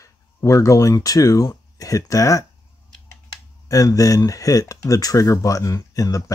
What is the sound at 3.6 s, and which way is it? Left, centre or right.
Speech, left.